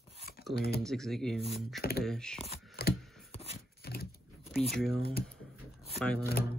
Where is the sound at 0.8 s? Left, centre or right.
Centre.